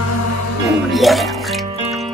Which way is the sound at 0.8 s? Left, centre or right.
Centre.